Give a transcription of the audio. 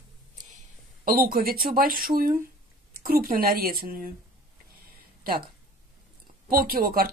Луковицу большую, крупно нарезанную. Так, полкило.